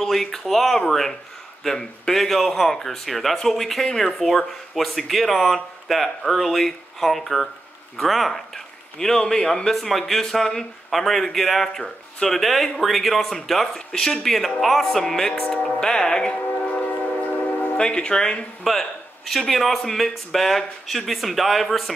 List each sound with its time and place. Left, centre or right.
0.0 s speech: centre
18.6 s speech: centre